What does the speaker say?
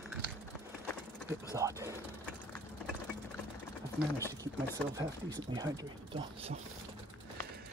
It was odd. I've managed to keep myself half decently hydrated though, so.